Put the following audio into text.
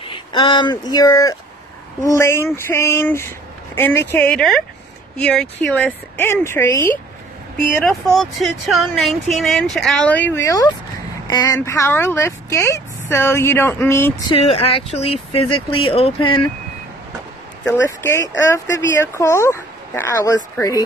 Your lane change indicator, your keyless entry, beautiful two-tone 19-inch alloy wheels, and power lift gates, so you don't need to actually physically open the lift gate of the vehicle. That was pretty.